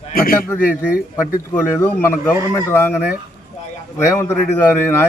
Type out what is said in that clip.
అశ్రద్ధ చేసి పట్టించుకోలేదు. మన గవర్నమెంట్ రాగానే రేవంత్ రెడ్డి గారి.